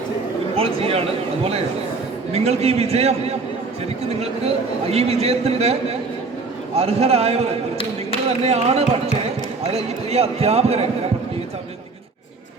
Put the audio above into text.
Involve ചെയ്യാണ്. അതുപോലെ നിങ്ങൾക്ക് ഈ വിജയം ശരിക്കും നിങ്ങൾക്ക് ഈ വിജയത്തിന്റെ അർഹരായവർ തീർച്ചയായും നിങ്ങൾ തന്നെയാണ്. പക്ഷേ അത് ഈ പ്രിയ അധ്യാപകരെ ഞാൻ പ്രത്യേകിച്ച് അഭിനന്ദിക്കുന്നു.